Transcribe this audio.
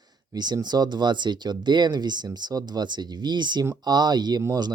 821, 828 А є, можна.